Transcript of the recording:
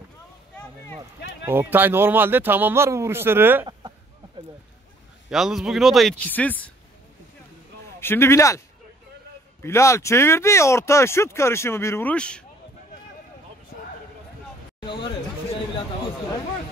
Oktay normalde tamamlar bu vuruşları. Yalnız bugün o da etkisiz. Şimdi Bilal. Bilal çevirdi. Orta şut karışımı bir vuruş.